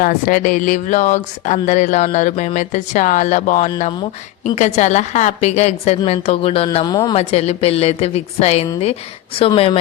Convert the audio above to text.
Daily vlogs. అందరు ఎలా ఉన్నారు? మేమైతే చాలా బాగున్నాము. ఇంకా చాలా హ్యాపీగా ఎక్సైట్మెంట్తో కూడా ఉన్నాము. మా చెల్లి పెళ్ళి అయితే ఫిక్స్ అయింది. సో మేము.